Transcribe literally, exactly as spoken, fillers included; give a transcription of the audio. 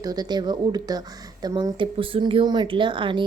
तर तेव्हा उडतं, तर मग ते पुसून घेऊ म्हटलं आणि.